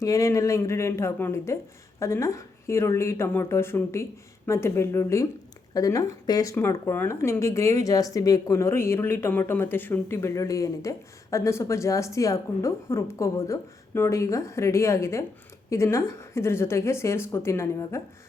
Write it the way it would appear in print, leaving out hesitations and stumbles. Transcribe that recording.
ಏನೇನೆಲ್ಲ ಇಂಗ್ರೀಡಿಯೆಂಟ್ ಹಾಕ್ಕೊಂಡಿದ್ದೆ ಅದನ್ನು ಈರುಳ್ಳಿ, ಟೊಮೊಟೊ, ಶುಂಠಿ ಮತ್ತು ಬೆಳ್ಳುಳ್ಳಿ ಅದನ್ನು ಪೇಸ್ಟ್ ಮಾಡ್ಕೊಳ್ಳೋಣ. ನಿಮಗೆ ಗ್ರೇವಿ ಜಾಸ್ತಿ ಬೇಕು ಅನ್ನೋರು ಈರುಳ್ಳಿ, ಟೊಮೊಟೊ ಮತ್ತು ಶುಂಠಿ, ಬೆಳ್ಳುಳ್ಳಿ ಏನಿದೆ ಅದನ್ನ ಸ್ವಲ್ಪ ಜಾಸ್ತಿ ಹಾಕ್ಕೊಂಡು ರುಬ್ಕೋಬೋದು. ನೋಡಿ, ಈಗ ರೆಡಿಯಾಗಿದೆ. ಇದನ್ನು ಇದ್ರ ಜೊತೆಗೆ ಸೇರಿಸ್ಕೋತೀನಿ ನಾನಿವಾಗ.